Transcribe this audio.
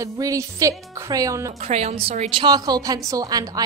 A really thick charcoal pencil, and I